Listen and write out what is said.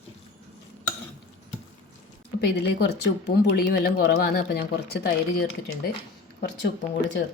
അപ്പോൾ ഇതിൽ കുറച്ച് ഉപ്പും പുളിയും എല്ലാം കുറവാണ്. അപ്പോൾ ഞാൻ കുറച്ച് തൈര് ചേർത്തിട്ടുണ്ട്. കുറച്ച് ഉപ്പും കൂടെ ചേർത്ത്.